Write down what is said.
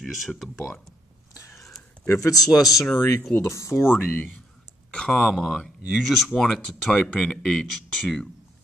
You just hit the button. If it's less than or equal to 40, comma, you just want it to type in H2.